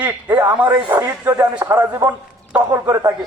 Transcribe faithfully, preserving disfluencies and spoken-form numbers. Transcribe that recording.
এই আমার এই সিট যদি আমি সারা জীবন দখল করে থাকি।